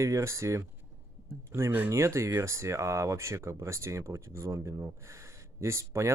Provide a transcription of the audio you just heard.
Версии. Ну, именно не этой версии, а вообще как бы растения против зомби. Ну, здесь понятно.